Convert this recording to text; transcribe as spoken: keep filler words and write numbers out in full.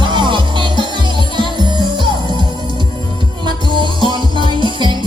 แข่งอะไรไอ้กัน มาตูมอ่อนในแข็ง